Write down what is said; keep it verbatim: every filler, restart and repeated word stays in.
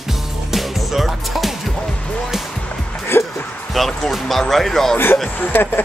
No, sir. I told you, homeboy. Not according to my radar detector.